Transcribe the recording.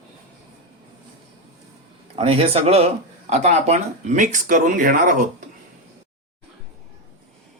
आणि हे सगळं आता आपण मिक्स करून घेणार आहोत.